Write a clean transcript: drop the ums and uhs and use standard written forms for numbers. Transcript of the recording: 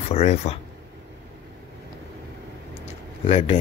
Forever. Let them.